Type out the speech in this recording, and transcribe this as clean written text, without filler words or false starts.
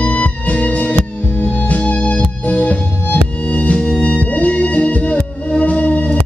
Baby, don't.